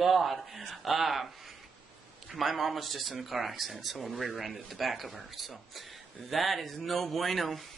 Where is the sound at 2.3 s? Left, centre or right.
Centre.